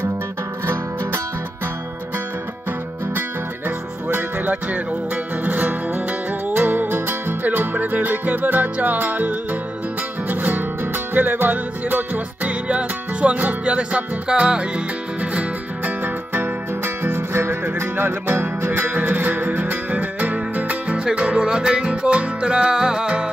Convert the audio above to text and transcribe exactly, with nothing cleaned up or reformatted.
Tiene su suerte el hachero, el hombre del quebrachal, que le va al cielo ocho astillas su angustia de Zapucay. Si se le termina el monte, seguro la de encontrar.